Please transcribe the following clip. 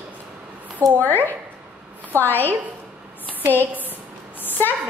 4, 5, 6, 7.